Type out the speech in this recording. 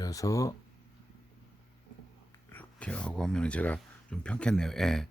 그래서 이렇게 하고 하면은 제가 좀 편겠네요. 예.